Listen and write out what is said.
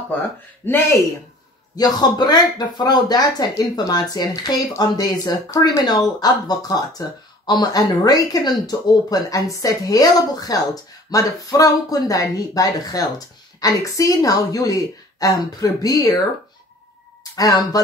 Nee, je gebruikt de vrouw data en informatie en geeft aan deze criminal advocaat om een rekening te openen en zet heleboel geld. Maar de vrouw kon daar niet bij de geld. En ik zie nou jullie proberen.